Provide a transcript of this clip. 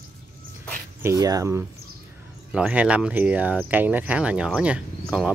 Thì loại 25 thì cây nó khá là nhỏ nha, còn loại.